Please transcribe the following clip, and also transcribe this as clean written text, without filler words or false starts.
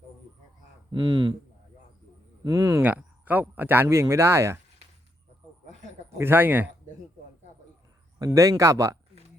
อืม อ่ะเขาอาจารย์วิ่งไม่ได้อ่ะ ไม่ใช่ไง มันเด้งกลับอ่ะ